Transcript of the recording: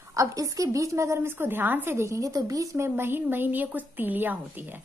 अब इसके बीच में अगर हम इसको ध्यान से देखेंगे तो बीच में महीन महीन ये कुछ तीलियां होती है।